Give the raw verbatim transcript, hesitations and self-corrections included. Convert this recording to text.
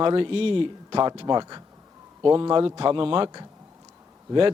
Onları iyi tartmak, onları tanımak ve